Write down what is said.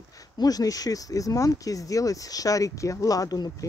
Можно еще из манки сделать шарики ладу, например.